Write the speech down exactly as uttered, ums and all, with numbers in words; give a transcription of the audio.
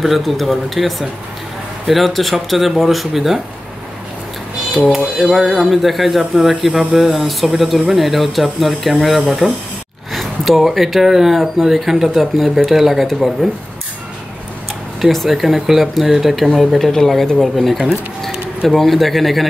ছবিটা তুলতে পারবেন, ঠিক আছে। এটা হচ্ছে সবচেয়ে বড় সুবিধা। তো এবার আমি দেখাই যে আপনারা কিভাবে ছবিটা তুলবেন। এটা হচ্ছে আপনার ক্যামেরা বাটন। তো এটা আপনার এখানটাতে আপনার ব্যাটারি লাগাতে পারবেন, ঠিক আছে। এখানে খুলে আপনি এটা ক্যামেরার ব্যাটারিটা লাগাতে পারবেন এখানে। এবং দেখেন এখানে।